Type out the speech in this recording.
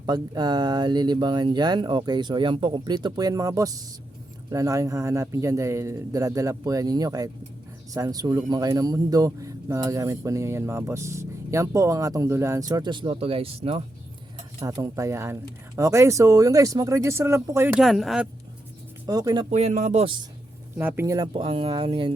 Paglilibangan dyan. Okay, so yan po, kumpleto po yan mga boss. Wala na kayong hahanapin dyan dahil dala-dala po yan ninyo kahit saan sulok man kayo ng mundo, magagamit po ninyo yan mga boss. Yan po ang atong dulaan, Swertres Lotto guys, no? Atong tayaan. Okay, so yung guys, mag-register lang po kayo dyan at okay na po yan mga boss. Hanapin niyo lang po ang ano yan.